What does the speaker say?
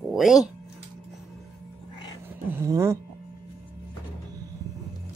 โอ้ย